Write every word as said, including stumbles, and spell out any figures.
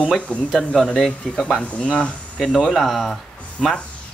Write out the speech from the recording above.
Mic cũng chân giê en đê thì các bạn cũng kết nối là mát.